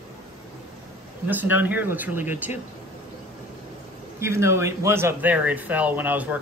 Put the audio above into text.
And this one down here looks really good too. Even though it was up there, it fell when I was working.